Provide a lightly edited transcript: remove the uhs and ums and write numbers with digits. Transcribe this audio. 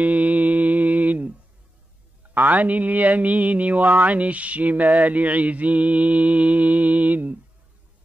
عن اليمين وعن الشمال عزين.